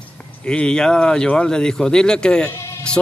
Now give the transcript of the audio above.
Y ya Joan le dijo, dile que